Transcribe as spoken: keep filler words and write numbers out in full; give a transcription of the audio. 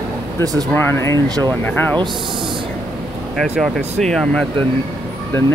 This is Ron Angel in the house. As y'all can see, I'm at the the.